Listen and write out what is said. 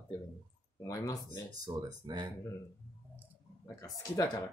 っていうふうに思いますね。そうですね。うん。なんか好きだから。